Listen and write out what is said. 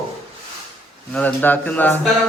നിങ്ങൾ എന്താക്കുന്ന?